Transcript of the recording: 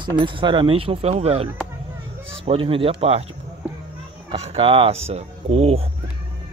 Necessariamente no ferro velho. Vocês podem vender a parte. Carcaça, corpo.